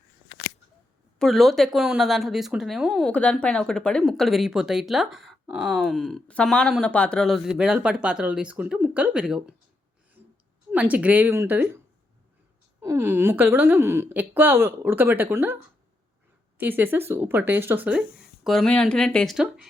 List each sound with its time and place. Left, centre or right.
1.2 s speech: centre
10.7 s a woman's voice: centre
12.8 s a woman's voice: centre
16.6 s speech: centre